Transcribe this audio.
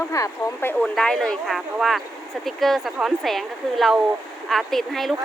ค่ะ พร้อมไปโอนได้เลยค่ะ เพราะว่าสติกเกอร์สะท้อนแสงก็คือเราติดให้ลูก